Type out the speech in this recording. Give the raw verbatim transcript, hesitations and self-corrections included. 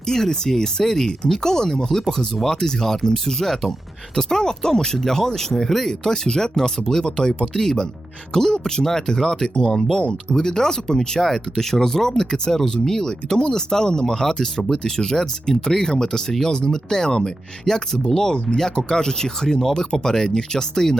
Ігри цієї серії ніколи не могли похизуватись гарним сюжетом. Та справа в тому, що для гоночної гри той сюжет не особливо то й потрібен. Коли ви починаєте грати у Unbound, ви відразу помічаєте те, що розробники це розуміли і тому не стали намагатись робити сюжет з інтригами та серйозними темами, як це було в, м'яко кажучи, хрінових попередніх частинах.